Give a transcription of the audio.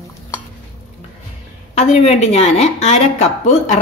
അതിനുവേണ്ടി ഞാൻ അര കപ്പ്